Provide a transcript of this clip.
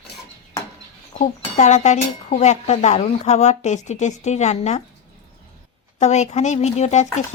খুব তাড়াতাড়ি খুব একটা দারুণ খাবার, টেস্টি টেস্টি রান্না। তবে এখানেই ভিডিওটা আজকে।